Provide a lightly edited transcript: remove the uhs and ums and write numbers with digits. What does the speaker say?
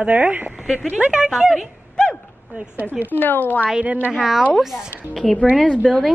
Bippity, Look how cute. Boo! Looks so cute. Snow White in the house. Okay, Brynn is building.